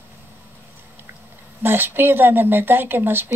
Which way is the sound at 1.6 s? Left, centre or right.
Right.